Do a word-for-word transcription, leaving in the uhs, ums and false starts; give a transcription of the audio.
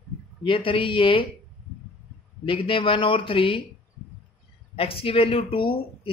ये थ्री ये लिख दें वन और थ्री, एक्स की वैल्यू टू।